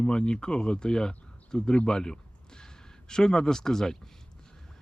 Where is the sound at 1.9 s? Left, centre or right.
Left.